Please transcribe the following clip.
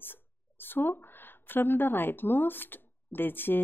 So from the rightmost, the